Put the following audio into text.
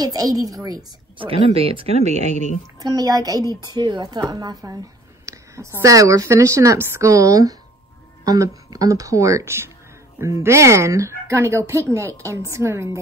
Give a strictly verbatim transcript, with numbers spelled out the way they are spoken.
It's eighty degrees. It's gonna be, it's gonna be eighty. It's gonna be like eighty-two, I thought on my phone. So we're finishing up school on the on the porch, and then gonna go picnic and swim in the